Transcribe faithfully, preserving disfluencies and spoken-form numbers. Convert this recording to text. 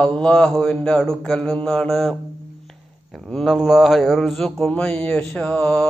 അള്ളാഹുവിന്റെ അടുക്കൽ നിന്നാണ്. ഇന്നല്ലാഹ യർസുഖു മൻ യശാ.